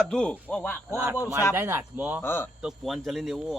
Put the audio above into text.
બધું. ઓ વાહ, ઓ આ બહુ સાફ. હાથમાં આઈ જાય ને હાથમાં હા. તો ફોન જલીને એવો.